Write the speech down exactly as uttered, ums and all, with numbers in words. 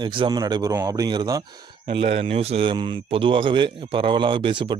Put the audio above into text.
Exam நடைபெறும் அப்படிங்கிறது தான் இல்லை நியூஸ் பொதுவாகவே பரவலாக பேசப்பட்டு.